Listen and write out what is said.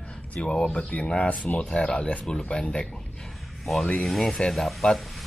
Chihuahua betina smooth hair alias bulu pendek. Molly ini saya dapat.